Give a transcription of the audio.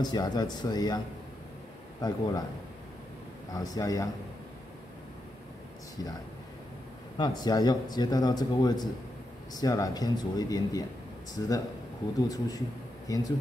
起来再侧压，带过来，然后下压，起来。那起来以后，直接带到这个位置，下来偏左一点点，直的弧度出去，粘住。